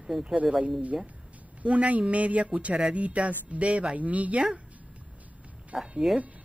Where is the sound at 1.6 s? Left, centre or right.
Right.